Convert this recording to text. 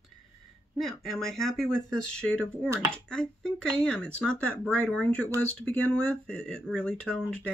Now, am I happy with this shade of orange? I think I am. It's not that bright orange it was to begin with. It really toned down.